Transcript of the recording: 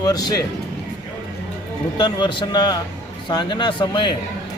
વર્ષે નૂતન વર્ષના સાંજના સમયે.